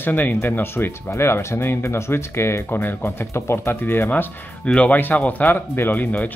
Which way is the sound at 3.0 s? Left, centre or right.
Left.